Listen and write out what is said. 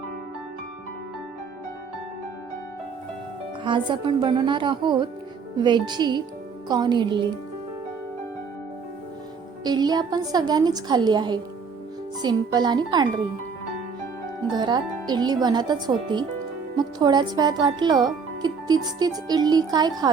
आज आपण बनवणार आहोत वेजी कॉर्न इडली. इडली आपण सगळ्यांनीच खाल्ली आहे, सिंपल आणि पांढरी. घरात इडली बनतच होती, मग थोड्याच वेळात वाटलं की तीच तीच इडली काय खावी.